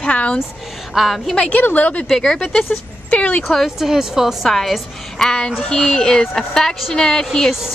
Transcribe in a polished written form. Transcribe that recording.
Pounds. He might get a little bit bigger, but this is fairly close to his full size. And he is affectionate, he is